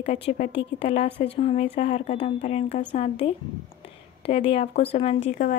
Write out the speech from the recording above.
एक अच्छे पति की तलाश है जो हमेशा हर कदम पर इनका साथ दे। तो यदि आपको सुमन जी का।